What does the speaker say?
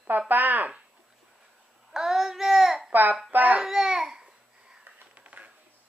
Papá. Papá.